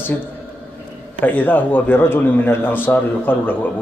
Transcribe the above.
فإذا هو برجل من الأنصار يقال له أبو.